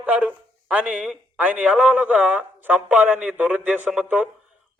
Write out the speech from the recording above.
అని ఆయన ఎలాగా చంపాలని దురుద్దేశముతో.